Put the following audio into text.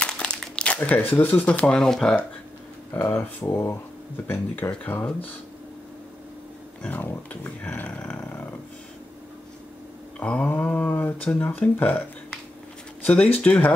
Okay, so this is the final pack for the Bendigo cards. Now what do we have? Oh, it's a nothing pack. So these do